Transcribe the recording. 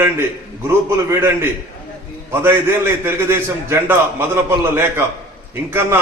గ్రూపులు వీడండి. 15 ఏళ్ళ తెలుగుదేశం జెండా మదనపల్లిలో లేక ఇంకన్నా.